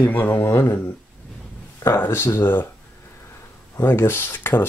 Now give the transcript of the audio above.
101, and this is a, I guess, kind of